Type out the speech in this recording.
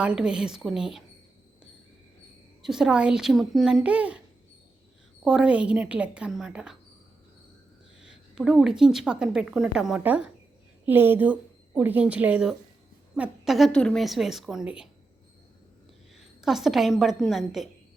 Salt వేసేసుకుని చూసారా oil చిమ్ముతుందంటే కూర వేగినట్లు లెక్క అనమాట. ఇప్పుడు ఉడికించి పక్కన పెట్టుకున్న టమోటా, లేదు ఉడికించలేదు మెత్తగా తురిమేసి వేసుకోండి. కాస్త టైం పడుతుంది అంతే.